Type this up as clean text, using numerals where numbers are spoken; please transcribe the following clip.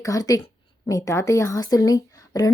కార్తీక్, మీ తాతయ్య ఆస్తుల్ని